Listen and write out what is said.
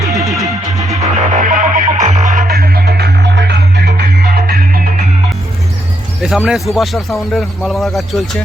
এই সামনে সুপারস্টার সাউন্ডের মাল বাঁধার কাজ চলছে।